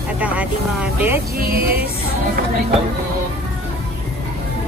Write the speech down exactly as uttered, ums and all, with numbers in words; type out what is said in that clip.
At ang ating mga veggies.